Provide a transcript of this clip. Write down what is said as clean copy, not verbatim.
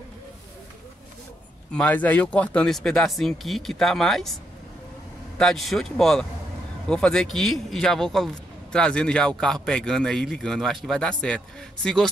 Mas aí eu cortando esse pedacinho aqui que tá mais, tá de show de bola. Vou fazer aqui e já vou trazendo já o carro pegando aí, ligando. Eu acho que vai dar certo. Se gostou.